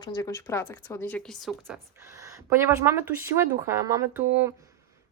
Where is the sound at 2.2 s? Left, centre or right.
Centre.